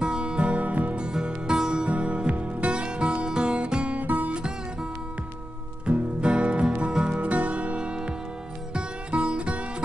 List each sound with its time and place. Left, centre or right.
0.0 s music: right
1.2 s music: right
4.3 s music: right
5.9 s music: right
7.2 s music: right